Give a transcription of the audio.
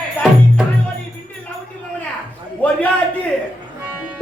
தனி தாயோலி விண்டு லவுட்டி மவனே. ஒரே அடி.